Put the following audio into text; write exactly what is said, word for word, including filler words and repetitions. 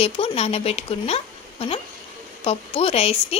సేపు నానబెట్టుకున్న మనం పప్పు రైస్ని.